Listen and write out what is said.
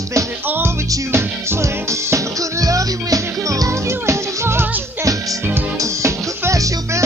Spend it all with you. Swear I couldn't love you anymore. Love you anymore. Next. Confess you've been.